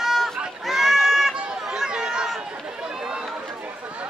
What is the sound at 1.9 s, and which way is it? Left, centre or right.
Run, right.